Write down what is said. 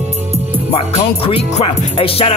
My concrete crown. Hey, shout out.